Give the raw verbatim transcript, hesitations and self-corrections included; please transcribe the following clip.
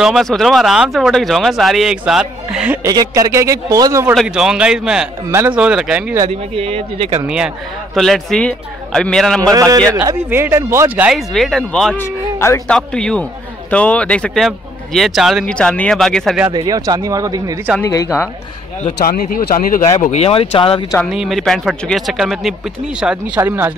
मैं सोच रहा हूँ आराम से फोटो खिंचवाऊंगा सारी एक साथ, एक एक करके एक एक पोज में फोटो खिंचवाऊंगा इसमें। मैंने सोच रखा है इनकी शादी में कि ये चीज़ें करनी है। तो let's see, अभी मेरा नंबर बाकी है। अभी wait and watch guys, wait and watch, I will talk to you. तो देख सकते हैं ये चार दिन की चांदनी है, बाकी सारी रात दे रही है। और चांदनी हमारे को दिख नहीं रही, चांदनी गई कहाँ? जो चांदनी थी वो चांदनी तो गायब हो गई है हमारी। चार रात की चांदनी, मेरी पैंट फट चुकी है इस चक्कर में। इतनी इतनी शादी शादी में नाच।